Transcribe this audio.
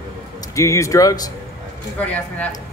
Do you use drugs? You've already asked me that.